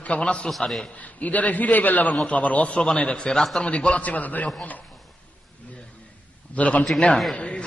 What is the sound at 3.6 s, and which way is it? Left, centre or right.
Speech, left.